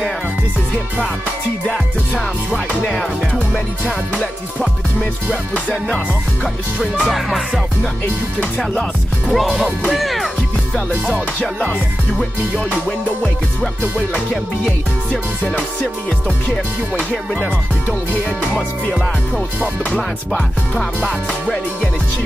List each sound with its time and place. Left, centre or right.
5.5 s music: left
7.1 s music: centre
9.3 s music: centre
12.2 s music: left
19.8 s music: left